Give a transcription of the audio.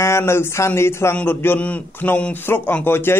នៅស្ថានីយ៍ថ្លឹងរថយន្តក្នុងស្រុកអង្គរជ័យ។